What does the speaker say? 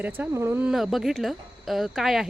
म्हणून बघितलं काय आहे.